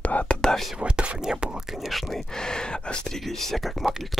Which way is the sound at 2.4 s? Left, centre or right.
Centre.